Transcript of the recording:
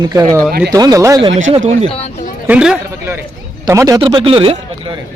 ನೀ ತೊಗೊಂಡಲ್ಲ ಈಗ ಮೆಣಸಿನ ತೊಗೊಂಡಿ ಏನ್ರಿ? ಟಮಾಟಿ 10 ರೂಪಾಯಿ ಕಿಲೋ ರೀ.